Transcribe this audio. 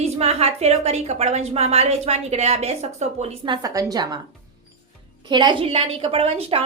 બ્રિજમાં હાથફેરો કરી કપડવંજમાં માલ વેચવા નીકળેલા બે શખ્સો પોલીસના સકંજામાં. ખેડા જિલ્લાની કપડવંજ ટાઉન.